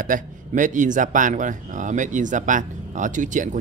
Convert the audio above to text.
Đây, made in Japan các bác này. Đó, made in Japan. Đó, chữ triện của.